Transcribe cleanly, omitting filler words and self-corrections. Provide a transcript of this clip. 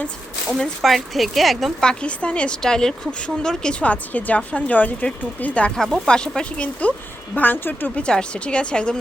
Women's park থেকে একদম পাকিস্তানি স্টাইলের খুব সুন্দর কিছু আজকে জাফরান জর্জেটের টু পিস দেখাবো। পাশাপাশি কিন্তু ভাঙচুর টু পিস আসছে, ঠিক আছে, একদম।